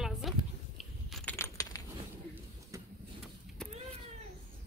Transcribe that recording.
Lazım.